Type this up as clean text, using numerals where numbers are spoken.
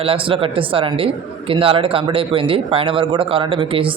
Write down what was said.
ల్యాక్స్లో కట్టిస్తారండి. కింద already complete అయిపోయింది. పైన వరకు కూడా కావాలంటే మీకు.